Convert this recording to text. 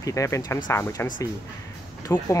ผิดน่าจะเป็นชั้น 3 หรือชั้น 4 ทุกโปร